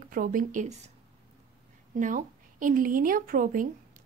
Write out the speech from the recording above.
Probing is. Now, in linear probing,